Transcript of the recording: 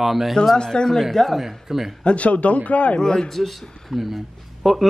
Oh man, the last time like that. Come here, come here. And so don't cry, bro. Man. I just come here, man. Oh,